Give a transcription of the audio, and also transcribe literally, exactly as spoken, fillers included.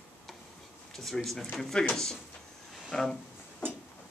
To three significant figures. Um,